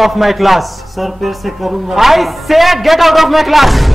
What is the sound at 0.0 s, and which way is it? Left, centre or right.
A man's voice, centre.